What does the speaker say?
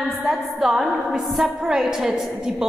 Once that's done, we separated the